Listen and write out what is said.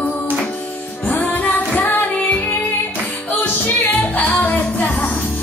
あなたに教えられた。